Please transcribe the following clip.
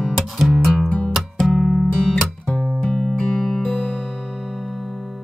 (no speech)